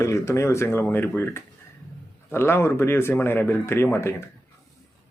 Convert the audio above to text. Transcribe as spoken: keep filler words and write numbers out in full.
எத்தனையோ விஷயங்களை முன்னேறி போயிருக்கு. அதெல்லாம் ஒரு பெரிய விஷயமா நிறைய பேருக்கு தெரிய மாட்டேங்குது.